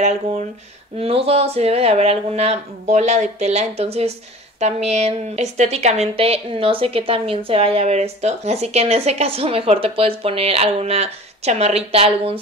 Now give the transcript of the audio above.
Algún nudo, si debe de haber alguna bola de tela, entonces también estéticamente no sé qué también se vaya a ver esto, así que en ese caso mejor te puedes poner alguna chamarrita, algún